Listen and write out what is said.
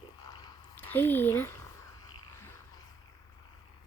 ที่นะ